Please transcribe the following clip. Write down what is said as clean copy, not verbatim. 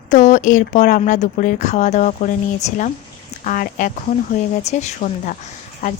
তো এরপর আমরা দুপুরের খাওয়া দাওয়া করে নিয়েছিলাম। আর এখন হয়ে গেছে সন্ধ্যা। আর